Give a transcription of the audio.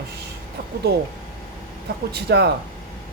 탁구도 탁구 치자.